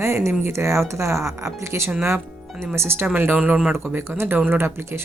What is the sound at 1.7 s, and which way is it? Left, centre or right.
A woman's voice, right.